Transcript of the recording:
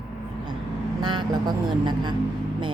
ค่ะนาคแล้วก็เงินนะคะแหม